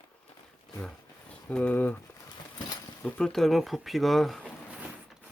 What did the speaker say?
자, 높이로 따지면 부피가.